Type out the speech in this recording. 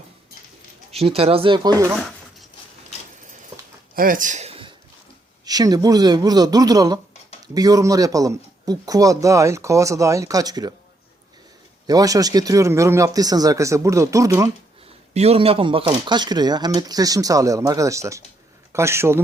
Şimdi teraziye koyuyorum. Evet. Şimdi burada durduralım. Bir yorumlar yapalım. Bu kuva dahil, kovası dahil kaç kilo? Yavaş yavaş getiriyorum. Yorum yaptıysanız arkadaşlar burada durdurun. Bir yorum yapın bakalım. Kaç kilo ya? Hem etkileşim sağlayalım arkadaşlar. Kaç kişi olduğunu.